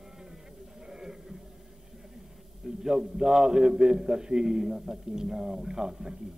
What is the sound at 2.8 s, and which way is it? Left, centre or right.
A man's voice, centre.